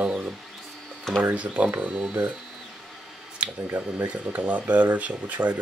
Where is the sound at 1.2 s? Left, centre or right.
Right.